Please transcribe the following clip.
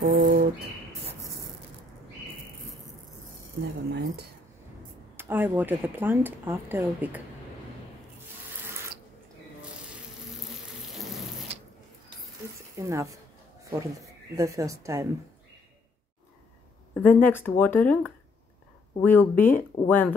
Never mind. I water the plant after a week. It's enough for the first time. The next watering will be when